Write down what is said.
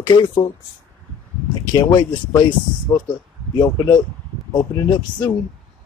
Okay, folks. I can't wait. This place is supposed to be opening up soon.